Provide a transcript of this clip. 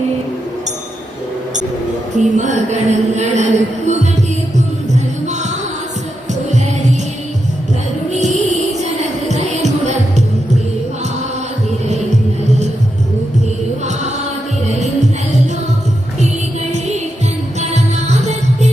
ഹിമഗണങ്ങളലുക്കുകൾ തീർക്കും ധനുമാസപ്പുലരിയിൽ തരുണീ ജനഹൃദയമുണർത്തും തിരുവാതിരയിന്നല്ലോ, തിരുവാതിരയിന്നല്ലോ. കിളികൾ തൻ കളനാദത്തിൽ.